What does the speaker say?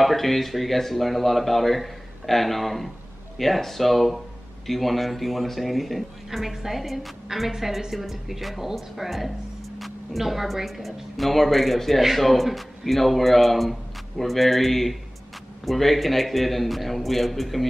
Opportunities for you guys to learn a lot about her, and yeah. So do you wanna say anything? I'm excited. I'm excited to see what the future holds for us. No more breakups. No more breakups. Yeah. So you know, we're very connected, and we have good communication.